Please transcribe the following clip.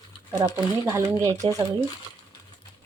तर आपण ही घालून घ्यायची आहे सगळी.